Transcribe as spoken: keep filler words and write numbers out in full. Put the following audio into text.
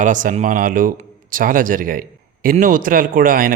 చాలా సన్మానాలు చాలా జరిగాయి. ఎన్నో ఉత్తరాలు కూడా ఆయన.